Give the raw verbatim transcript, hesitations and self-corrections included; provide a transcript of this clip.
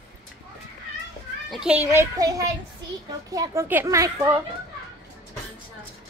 Okay, you ready to play hide and seek? Okay, I'll go get Michael.